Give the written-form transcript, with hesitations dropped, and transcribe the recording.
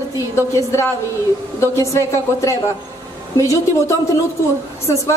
Dok je zdrav i dok je sve kako treba. Međutim, u tom trenutku sam shvatila